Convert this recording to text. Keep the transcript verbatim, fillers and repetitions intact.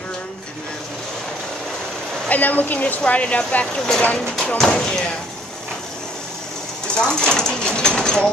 Room, and then And then we can just write it up after we're done filming. Yeah. Because I'm thinking if you call.